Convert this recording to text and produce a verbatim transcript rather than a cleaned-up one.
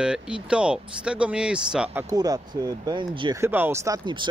I to z tego miejsca akurat będzie chyba ostatni.